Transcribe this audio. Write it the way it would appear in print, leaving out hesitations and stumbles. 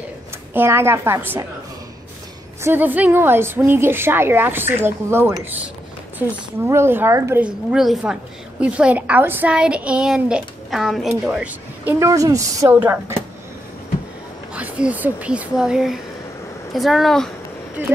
And I got 5%. So the thing was, when you get shot, your accuracy like lowers. So it's really hard, but it's really fun. We played outside and indoors. Indoors was so dark. Oh, it feels so peaceful out here. Because I don't know.